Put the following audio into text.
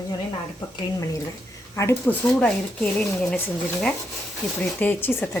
நான் அடுப்பை க்ளீன் பண்ணிடுவேன். அடுப்பு சூடாக இருக்கையிலே நீங்கள் என்ன செஞ்சுருங்க, இப்படி தேய்ச்சி சத்த.